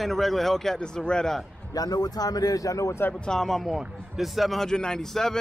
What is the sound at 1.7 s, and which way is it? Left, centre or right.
A man's voice, left.